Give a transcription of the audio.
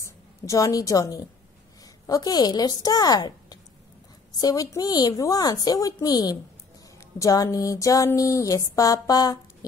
Johnny Johnny. Okay, let's start. Say with me, everyone, say with me. Johnny, Johnny, yes, Papa.